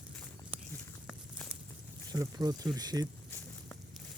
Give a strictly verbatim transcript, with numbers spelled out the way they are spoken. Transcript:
আসলে প্রচুর শীত।